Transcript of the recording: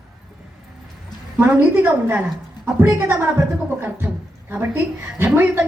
మనం నీతిగా ఉండాలా, అప్పుడే కదా మన బ్రతుకు ఒక అర్థం. కాబట్టి ధర్మయుతంగా.